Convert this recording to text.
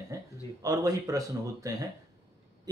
हैं जी। और वही प्रश्न होते हैं।